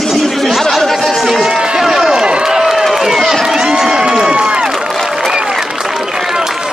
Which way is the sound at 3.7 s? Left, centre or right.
Centre.